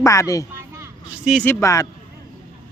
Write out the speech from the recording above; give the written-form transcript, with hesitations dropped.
บาทนี่40 บาท